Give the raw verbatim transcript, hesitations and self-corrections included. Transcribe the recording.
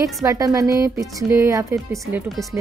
Cakes batter मैंने पिछले या फिर पिछले टू पिछले।